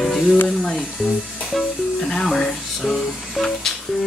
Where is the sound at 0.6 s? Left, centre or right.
Centre.